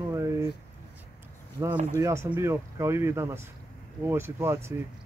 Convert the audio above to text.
I znam da ja sam bio kao i vi danas u ovoj situaciji.